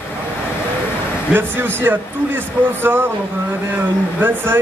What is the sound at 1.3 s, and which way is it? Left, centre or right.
Speech, right.